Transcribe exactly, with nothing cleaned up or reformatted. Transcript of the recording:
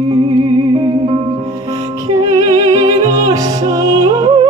Και ένας.